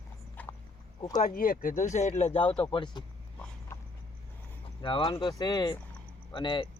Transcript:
કુકાજીએ કીધું છે એટલે જાવ તો પડશે. જવાનું તો છે અને.